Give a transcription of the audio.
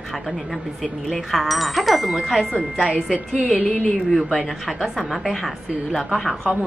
นะคะก็แนะนำเป็นเซตนี้เลยค่ะ ถ้าเกิดสมมติใครสนใจเซตที่เยลลี่รีวิวไปนะคะ ก็สามารถไปหาซื้อแล้วก็หาข้อมูล